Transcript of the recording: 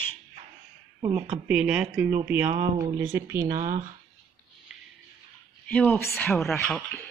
والمقبلات اللوبيا و les épinards. ايوا بالصحة والراحة.